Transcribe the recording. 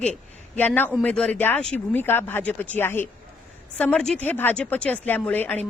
यांना उमेदवारी द्या अशी भूमिका भाजपची आहे. समरजित हे भाजपचे असल्यामुळे आणि.